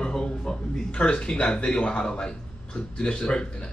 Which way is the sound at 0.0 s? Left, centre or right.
Left.